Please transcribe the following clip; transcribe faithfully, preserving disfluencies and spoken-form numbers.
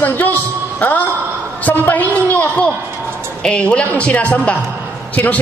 Ng Diyos. Ha? Sambahin ninyo ako. Eh, wala kang sinasamba. Sino